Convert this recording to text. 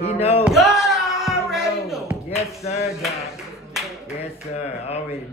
He knows. God already knows. Yes, sir, God. Yes, sir. Already.